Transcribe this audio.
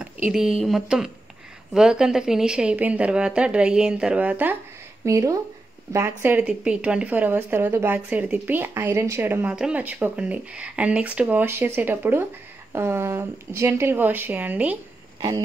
ఇది మొత్తం వర్క్ అంతా ఫినిష్ అయిపోయిన తర్వాత, డ్రై అయిన తర్వాత మీరు బ్యాక్ సైడ్ తిప్పి 24 అవర్స్ తర్వాత బ్యాక్ సైడ్ తిప్పి ఐరన్ చేయడం మాత్రం మర్చిపోకండి. And next wash చేసేటప్పుడు జెంటిల్ వాష్ చేయండి. అండ్.